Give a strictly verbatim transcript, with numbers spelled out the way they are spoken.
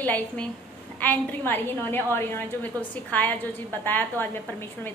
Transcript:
Life में entry मारी इन्होंने और इन्होंने जो मेरे को सिखाया, जो चीज़ बताया, तो आज मैं परमेश्वर में।